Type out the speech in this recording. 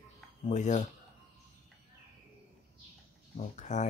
10 giờ. 1 2.